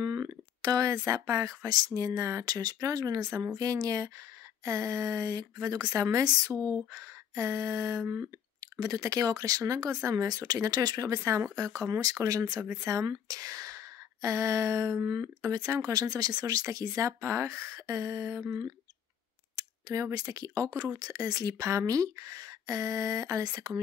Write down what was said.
To jest zapach właśnie na czyjąś prośbę, na zamówienie, jakby według zamysłu, według takiego określonego zamysłu, czyli na czyjąś prośbę obiecałam komuś, koleżance obiecałam. Obiecałam koleżance właśnie stworzyć taki zapach. To miał być taki ogród z lipami, ale z taką